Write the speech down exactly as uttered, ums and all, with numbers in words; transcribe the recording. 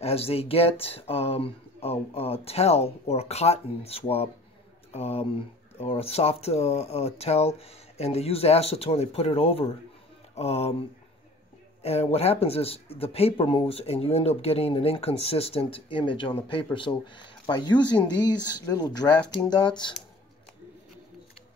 As they get um, a, a towel or a cotton swab um, or a soft uh, uh, towel, and they use the acetone, they put it over. Um, and what happens is the paper moves and you end up getting an inconsistent image on the paper. So by using these little drafting dots,